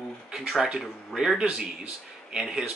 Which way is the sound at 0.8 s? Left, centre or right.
Centre.